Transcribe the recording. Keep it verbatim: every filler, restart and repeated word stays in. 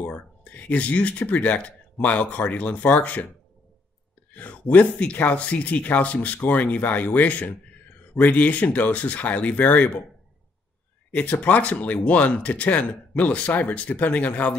Is used to predict myocardial infarction. With the C T calcium scoring evaluation, radiation dose is highly variable. It's approximately one to ten millisieverts depending on how the